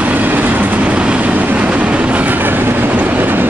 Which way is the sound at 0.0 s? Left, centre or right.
Right.